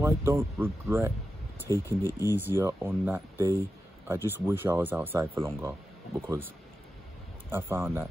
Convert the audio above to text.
I don't regret taking it easier on that day. I just wish I was outside for longer, because I found that